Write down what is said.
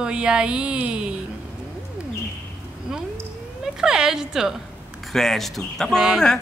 E aí, não é crédito. Crédito. Tá bom, né?